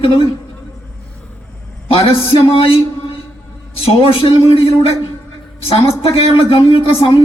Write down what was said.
പരസ്യമായി സോഷ്യൽ മീഡിയയിലൂടെ സമസ്ത കേരള ജംഇയ്യത്തുൽ.